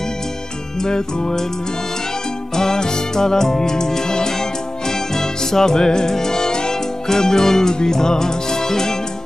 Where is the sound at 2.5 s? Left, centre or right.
Centre.